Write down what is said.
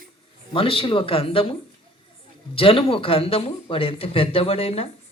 మనుషులు ఒక అందము, జనము ఒక అందము. వాడు ఎంత పెద్దవాడైనా.